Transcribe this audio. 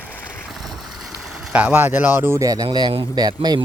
กะว่าจะรอดูแดดแรงๆแดดไม่